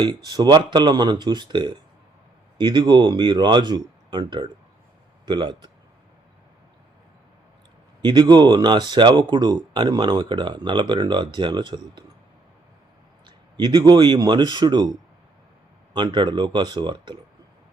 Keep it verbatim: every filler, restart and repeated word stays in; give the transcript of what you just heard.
సువార్తల్లో మనం చూస్తే, ఇదిగో మీ రాజు అంటాడు పిలాతు. ఇదిగో నా సేవకుడు అని మనం ఇక్కడ నలభై రెండో అధ్యాయంలో చదువుతున్నాం. ఇదిగో ఈ మనుష్యుడు అంటాడు లూకా సువార్తలో.